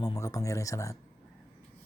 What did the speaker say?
Makapangyarihan sa lahat.